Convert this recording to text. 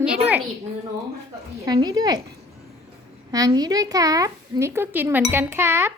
นี้ด้วย หนีบมือน้องนะเก้าอี้ ทางนี้ด้วย ทางนี้ด้วยครับ นี่ก็กินเหมือนกันครับ